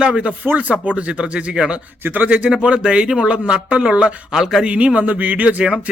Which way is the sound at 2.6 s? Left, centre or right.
Right.